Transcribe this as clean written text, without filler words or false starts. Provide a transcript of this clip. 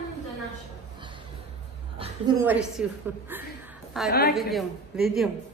Nu mai știu. Hai că vedem, vedem.